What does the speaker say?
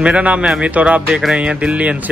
मेरा नाम है अमित और आप देख रहे हैं दिल्ली NCR।